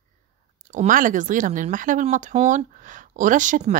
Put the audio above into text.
ومعلقة صغيرة من المحلب المطحون، ورشة ملح.